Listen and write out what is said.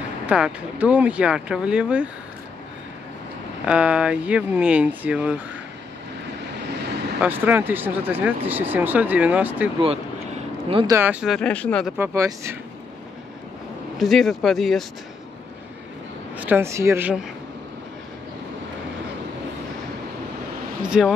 Так, дом Яковлевых, Евментьевых. Построен 1780-1790 год. Ну да, сюда, конечно, надо попасть. Где этот подъезд с консьержем? Где он?